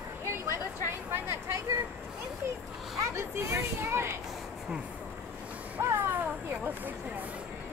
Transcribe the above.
Here, you want to go try and find that tiger? Let's see where she went. Whoa! Here, we'll switch hands.